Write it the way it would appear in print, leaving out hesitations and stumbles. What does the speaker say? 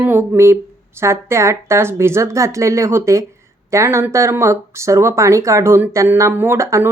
मूग मी 7 ते 8 तास भिजत घातलेले होते. त्यानंतर मग सर्व पाणी काढून त्यांना मोड आणून.